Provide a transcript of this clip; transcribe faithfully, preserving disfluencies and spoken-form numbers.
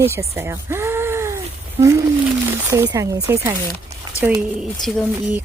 보내주셨어요. 음, 세상에 세상에. 저희 지금 이.